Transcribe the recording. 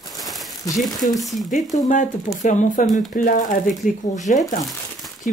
J'ai pris aussi des tomates pour faire mon fameux plat avec les courgettes qui